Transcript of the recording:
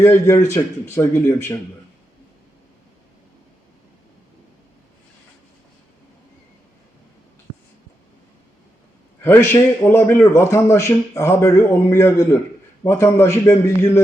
Geri çektim sevgili hemşehrilerim. Her şey olabilir. Vatandaşın haberi olmayabilir. Vatandaşı ben.